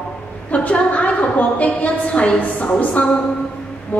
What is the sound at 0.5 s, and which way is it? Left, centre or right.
A woman's voice, left.